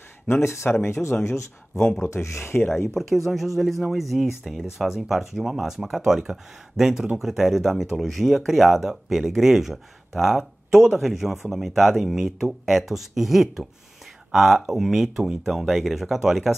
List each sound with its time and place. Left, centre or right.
0.4 s speech: left
0.8 s speech: left
2.9 s speech: centre